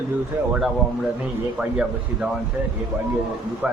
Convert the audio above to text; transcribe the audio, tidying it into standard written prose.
છે વડાપાવ હમણાં નહીં, 1 વાગ્યા પછી જવાનું છે. 1 વાગ્યે દુકાન.